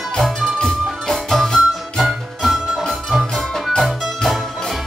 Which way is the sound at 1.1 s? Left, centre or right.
Centre.